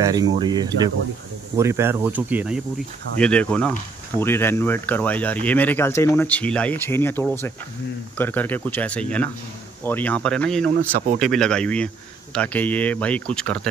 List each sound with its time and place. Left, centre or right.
0.0 s speech: centre
3.2 s speech: centre